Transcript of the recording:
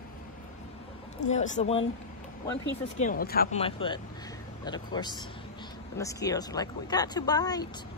You know, it's the one piece of skin on the top of my foot that, of course, the mosquitoes are like, we got to bite.